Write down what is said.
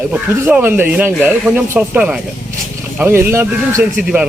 இப்போ புதுசாக வந்த இனங்கள் கொஞ்சம் சாஃப்டானாங்க. அவங்க எல்லாத்துக்கும் சென்சிட்டிவான.